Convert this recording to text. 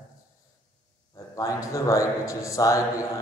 That vine to the right, which is side behind.